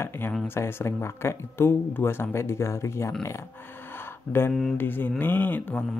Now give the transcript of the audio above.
Yang saya sering pakai itu 2-3 harian ya. Dan di sini teman-teman.